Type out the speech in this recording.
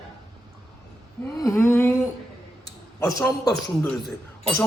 অসম্ভব সুন্দর হয়েছে, অসম্ভব।